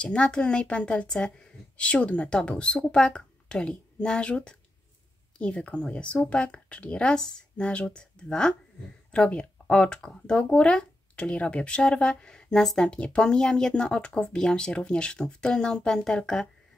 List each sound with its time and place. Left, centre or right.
0.0 s speech: centre